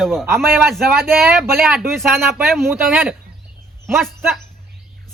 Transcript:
અમે એવા જવા દે, ભલે આઢું સાન આપે, હું તને હેડ મસ્ત.